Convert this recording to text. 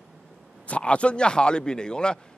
查詢一下裏邊嚟講咧。